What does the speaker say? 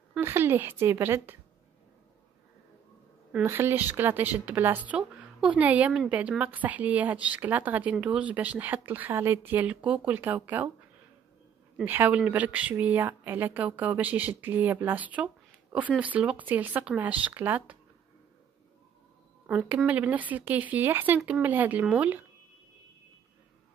نخليه حتى يبرد، نخلي الشكلاط يشد بلاصتو. وهنايا من بعد ما قصح ليا هاد الشكلاط غادي ندوز باش نحط الخليط ديال الكوك والكاوكاو. نحاول نبرك شوية على كاوكاو باش يشد ليا بلاصتو وفي نفس الوقت يلصق مع الشكلاط، ونكمل بنفس الكيفية حتى نكمل هاد ال moule.